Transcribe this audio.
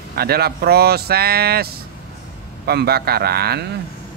Adalah proses pembakaran.